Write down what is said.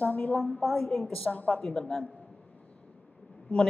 Sami lampahi ing gesang patintenan.